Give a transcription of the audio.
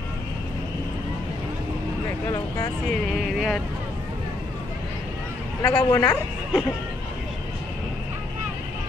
Sampai ke lokasi nih, lihat. Naga Bonar.